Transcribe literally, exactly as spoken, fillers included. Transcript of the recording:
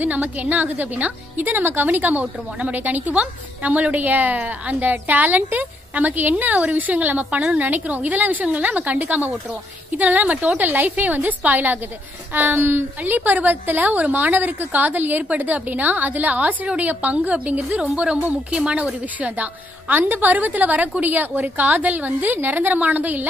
நமக்கு என்ன ஆகுது அப்படின்னா இதை நம்ம கவனிக்காம விட்டுருவோம். நம்மளுடைய தனித்துவம், நம்மளுடைய அந்த டேலண்ட், நமக்கு என்ன ஒரு விஷயங்கள் நம்ம பண்ணணும்னு நினைக்கிறோம், இதெல்லாம் விஷயங்கள் நம்ம கண்டுக்காம விட்டுருவோம். இதனால நம்ம டோட்டல் லைஃபே வந்து ஸ்பாயில் ஆகுது. பள்ளி பருவத்துல ஒரு மாணவருக்கு காதல் ஏற்படுது அப்படின்னா அதுல ஆசிரியருடைய பங்கு அப்படிங்கிறது ரொம்ப ரொம்ப முக்கியமான ஒரு விஷயம் தான். அந்த பருவத்துல வரக்கூடிய ஒரு காதல் வந்து நிரந்தரமானதும் இல்ல.